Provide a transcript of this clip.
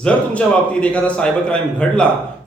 जर तुमच्या बाबतीत एखादा सायबर क्राईम घडला.